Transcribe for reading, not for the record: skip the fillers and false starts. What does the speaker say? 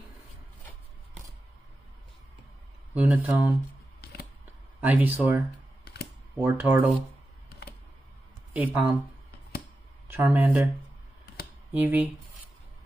Lunatone, Ivysaur, Wartortle, Aipom, Charmander, Eevee.